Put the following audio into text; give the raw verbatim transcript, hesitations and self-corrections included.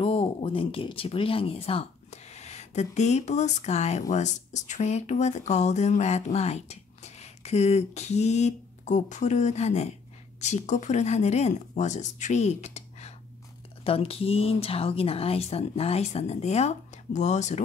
오는 길, 집을 향해서. The deep blue sky was streaked with golden red light. 그 깊고 푸른 하늘, 짙고 푸른 하늘은 was streaked. 어떤 긴 자국이 나, 있었, 나 있었는데요. 무엇으로?